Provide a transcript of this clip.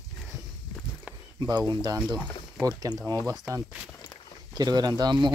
Va abundando porque andamos bastante. Quiero ver, andamos.